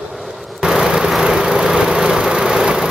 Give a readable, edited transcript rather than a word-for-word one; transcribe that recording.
(no speech)